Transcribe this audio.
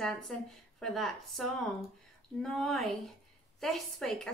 Dancing for that song. Now, this week,